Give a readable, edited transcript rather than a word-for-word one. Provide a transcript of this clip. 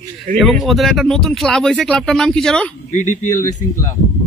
এবং ওদের একটা নতুন ক্লাব হয়েছে, ক্লাবটার নাম কি জানো? BDPL racing club.